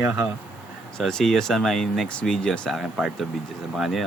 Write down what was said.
So see you sa my next video, sa aking part 2 video. Abangan niyo.